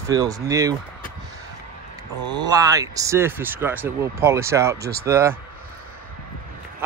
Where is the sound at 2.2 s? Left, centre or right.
Centre.